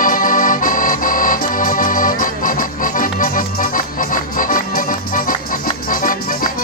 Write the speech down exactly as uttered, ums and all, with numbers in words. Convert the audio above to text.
(no speech)